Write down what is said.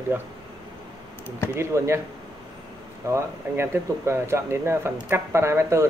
Được, mình finish luôn nhé. Đó, anh em tiếp tục chọn đến phần cut parameter.